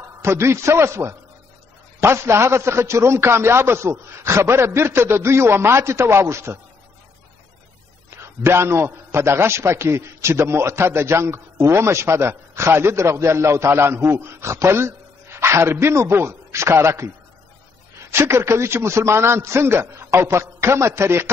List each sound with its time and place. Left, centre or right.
0.2 s a man's voice: right
8.1 s a man's voice: right
18.1 s a man's voice: right